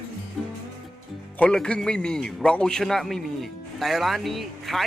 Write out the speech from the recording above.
คนละครึ่งไม่มี เราชนะไม่มี แต่ร้านนี้ขาย